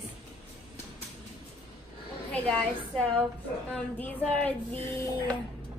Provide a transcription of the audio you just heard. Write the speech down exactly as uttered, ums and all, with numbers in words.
Okay guys, so um, these are the